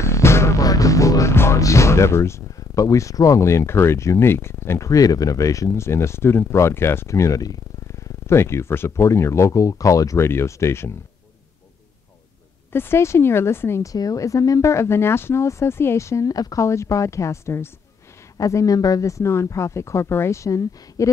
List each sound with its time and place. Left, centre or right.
0.0 s music: left
0.6 s music: left
1.3 s music: left
1.6 s speech: left
8.3 s speech: left
9.5 s speech: left
10.2 s speech: left
12.7 s speech: left
13.8 s speech: left
16.6 s speech: left
18.4 s speech: left